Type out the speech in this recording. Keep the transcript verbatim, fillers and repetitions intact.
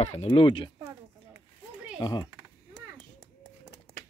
No ludzie. Aha.